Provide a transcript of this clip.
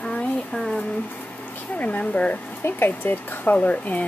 I can't remember. I think I did color in.